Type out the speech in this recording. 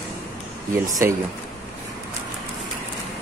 Y el sello.